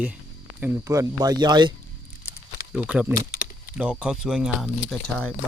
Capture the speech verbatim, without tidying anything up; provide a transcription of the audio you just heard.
เห็นเพื่อนใบใหญ่ ดูครับนี่ ดอกเขาสวยงามนี่ก็ใช้ใบ